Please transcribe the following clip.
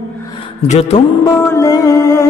जो तुम बोले।